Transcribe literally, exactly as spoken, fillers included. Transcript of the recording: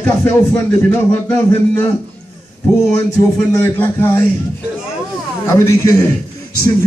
Ka fait offrande depuis dans vingt pour un petit offrande dans la caille. Ça veut dire que si.